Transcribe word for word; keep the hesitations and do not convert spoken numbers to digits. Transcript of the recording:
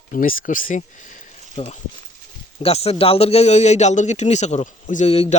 Miss করছি। তো গাছের ডাল দরগে, ওই এই ডাল দরগে একটু নিচে করো, ওই যে ওই।